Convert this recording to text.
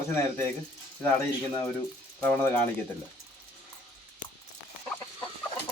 കുറച്ച് നേരത്തേക്ക് ഇത് അടയിരിക്കുന്ന ഒരു പ്രവണത കാണിക്കത്തില്ല.